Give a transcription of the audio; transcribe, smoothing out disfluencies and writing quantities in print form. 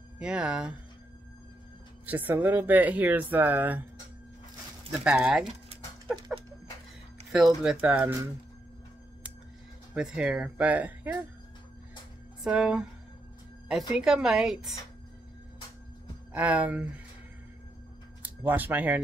Yeah, just a little bit. Here's the bag filled with hair, but yeah. So I think I might wash my hair.